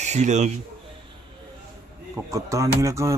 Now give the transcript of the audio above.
രക്ഷയില്ല. നോക്കി, പൊക്കത്താണെങ്കിലൊക്കെ.